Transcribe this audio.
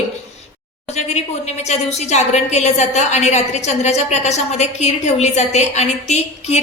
कोजागिरी पौर्णिमेच्या दिवशी जागरण केलं जातं आणि रात्री चंद्राच्या प्रकाशामध्ये खीर ठेवली जाते आणि ती खीर.